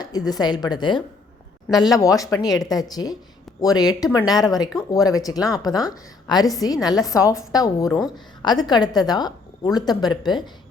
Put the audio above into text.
இது செயல்படுது. நல்லா வாஷ் பண்ணி எடுத்தாச்சு. ஒரு 8 மணி நேரம் வரைக்கும் ஊற வச்சுக்கலாம். அப்போ தான் அரிசி நல்லா சாஃப்டாக ஊறும். அதுக்கு அடுத்ததாக உளுத்தம்பருப்பு.